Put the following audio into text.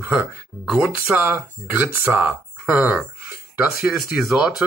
Gutza Gritza. Das hier ist die Sorte.